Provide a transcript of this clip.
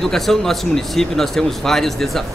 Educação no nosso município, nós temos vários desafios.